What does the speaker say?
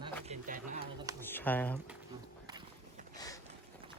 เกรงใจมากเลย ใช่ครับ